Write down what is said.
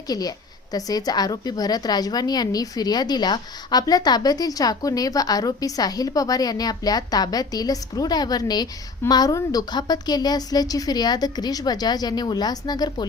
केली आहे. तसेच आरोपी भरत राजवानी यांनी फिर्यादीला आपल्या ताब्यातील चाकूने व आरोपी साहिल पवार यांनी आपल्या ताब्यातील स्क्रूड्रायव्हरने मारून दुखापत केली असल्याची फिर्याद क्रिश बजाज यांनी उल्हासनगर पोलीस.